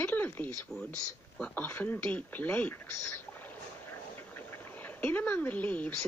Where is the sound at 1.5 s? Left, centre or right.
Left.